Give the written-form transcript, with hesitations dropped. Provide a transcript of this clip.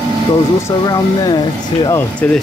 Goes also around there to, oh, to this.